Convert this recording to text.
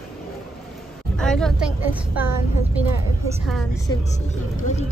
I don't think this fan has been out of his hand since he bloody